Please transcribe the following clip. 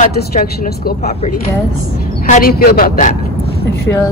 Destruction of school property? Yes. How do you feel about that? I feel